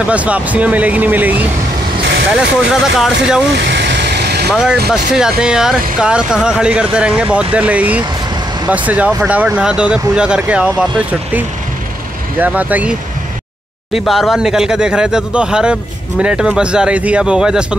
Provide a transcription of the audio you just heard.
बस वापसी में मिलेगी नहीं मिलेगी। पहले सोच रहा था कार से जाऊं, मगर बस से जाते हैं यार, कार कहाँ खड़ी करते रहेंगे, बहुत देर लगेगी। बस से जाओ फटाफट, नहा धोके पूजा करके आओ वापस, छुट्टी। जय माता की। अभी बार बार निकल के देख रहे थे तो हर मिनट में बस जा रही थी। अब हो गए 10-15।